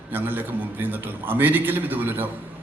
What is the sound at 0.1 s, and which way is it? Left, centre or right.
A man's voice, right.